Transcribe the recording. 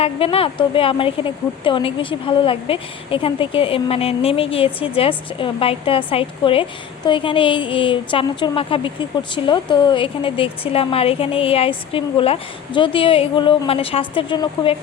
লাগবে না, তবে আমার এখানে ঘুরতে অনেক বেশি ভালো লাগবে। এখান থেকে মানে নেমে গিয়েছি জাস্ট বাইকটা সাইড করে। তো এখানে এই চানাচুর মাখা বিক্রি করছিল, তো এখানে দেখছিলাম। আর এখানে এই আইসক্রিমগুলা, যদিও এগুলো মানে স্বাস্থ্যের জন্য খুব একটা।